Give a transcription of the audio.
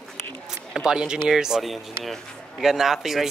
And body engineers. Body engineer. You got an athlete right